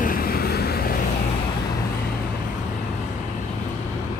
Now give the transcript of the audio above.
(no speech)